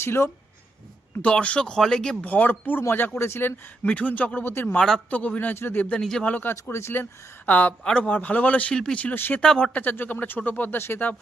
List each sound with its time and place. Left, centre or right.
0.0 s speech: left
1.2 s speech: centre
2.2 s speech: left
3.8 s speech: left
4.4 s speech: left
5.1 s speech: left
6.0 s speech: centre
6.2 s speech: left
6.5 s speech: left
8.7 s speech: centre
9.1 s speech: left
9.4 s speech: centre
9.7 s speech: left